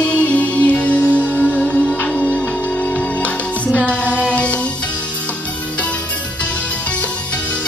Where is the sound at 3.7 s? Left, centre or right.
Left.